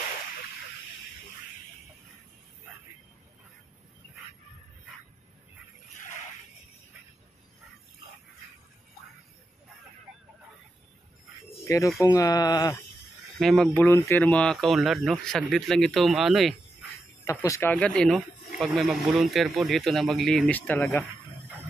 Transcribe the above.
Pero kung may mag-volunteer mga kaunlad, no, saglit lang ito maano eh. Tapos kaagad eh, no. Pag may mag-volunteer po dito na maglinis talaga.